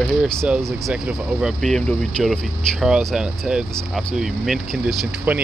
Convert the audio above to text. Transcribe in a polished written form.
Here, sales executive over at BMW Joe Duffy, Charlestown. I tell you, this absolutely mint condition